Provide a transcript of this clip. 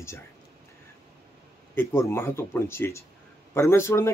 जाए। एक और महत्वपूर्ण चीज, परमेश्वर ने।